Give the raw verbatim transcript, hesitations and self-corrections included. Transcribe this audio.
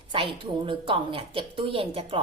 ใส่ถุงหรือกล่องเนี่ยเก็บตู้เย็นจะกรอบ